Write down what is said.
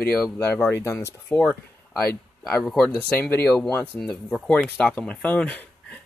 Video that I've already done this before. I recorded the same video once and the recording stopped on my phone.